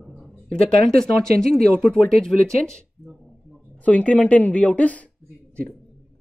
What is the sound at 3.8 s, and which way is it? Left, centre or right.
Speech, left.